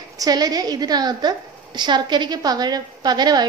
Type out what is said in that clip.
ചിലർ ഇതിനകത്ത് ശർക്കരയ്ക്ക് പകരമായിട്ട്